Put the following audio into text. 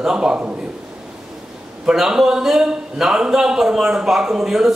தான் பார்க்க முடியும். இப்ப நம்ம வந்து நான்காம் பரிமாணம் பார்க்க முடியும்னு.